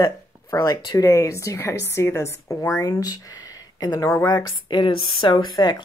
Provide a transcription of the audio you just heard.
For like 2 days. Do you guys see this orange in the Norwex? It is so thick.